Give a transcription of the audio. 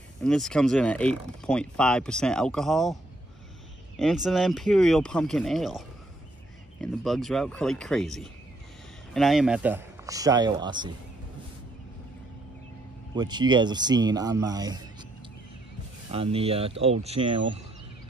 And this comes in at 8.5% alcohol. And it's an Imperial Pumpkin Ale. And the bugs are out like crazy. And I am at the Shiawassee, which you guys have seen on the old channel.